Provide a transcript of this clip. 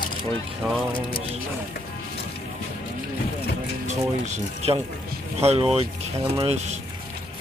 Toy cars, toys and junk, Polaroid cameras.